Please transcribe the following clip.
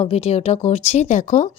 ভিডিওটা করছি, দেখো।